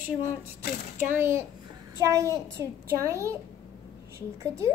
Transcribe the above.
She wants to giant, giant to giant, she could do.